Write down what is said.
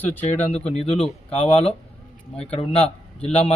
చేయడానికి నిధులు కావాలో ఇక్కడ ఉన్న జిల్లా.